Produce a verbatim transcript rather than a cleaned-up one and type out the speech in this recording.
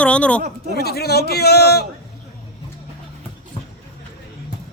안으로. 오 미터 뒤로 나올게요.